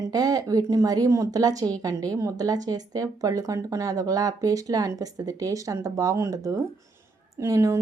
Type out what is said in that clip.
అంటే వీటిని మరీ ముద్దలా చేయకండి. ముద్దలా చేస్తే పళ్ళు కంటుకొని అదొకలా పేస్ట్లా అనిపిస్తుంది, టేస్ట్ అంత బాగుండదు. నేను.